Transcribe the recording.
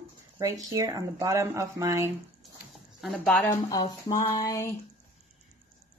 Right here on the bottom of my